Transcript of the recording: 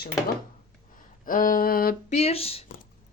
Şimdi. Bir.